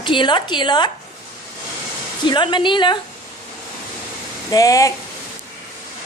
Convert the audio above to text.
ขี่รถขี่รถ ขี่รถมานี่เลย เด็ก